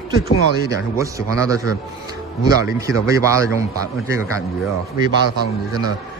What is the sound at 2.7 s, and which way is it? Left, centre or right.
Speech, centre.